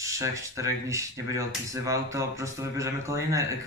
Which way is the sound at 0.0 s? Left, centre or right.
Centre.